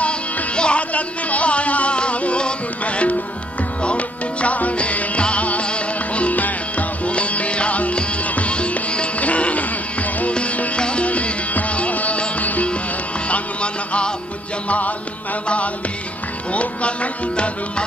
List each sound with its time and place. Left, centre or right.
0.6 s music: left
14.7 s music: left
16.5 s tabla: left